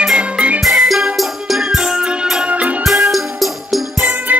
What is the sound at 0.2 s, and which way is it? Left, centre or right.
Music, right.